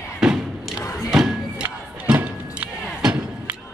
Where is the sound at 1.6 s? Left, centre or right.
Right.